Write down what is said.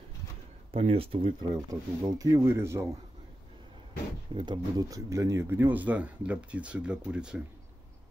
По месту выкроил, так уголки вырезал. Это будут для них гнезда, для птицы, для курицы.